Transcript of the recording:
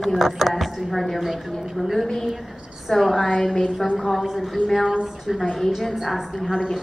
Became obsessed and heard they were making it into a movie. So I made phone calls and emails to my agents asking how to get